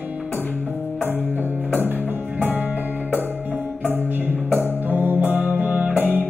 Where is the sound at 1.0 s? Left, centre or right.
Right.